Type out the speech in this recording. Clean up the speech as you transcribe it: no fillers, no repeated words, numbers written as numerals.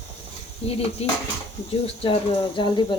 ಈ ರೀತಿ juice jar ಜಾಲರಿ.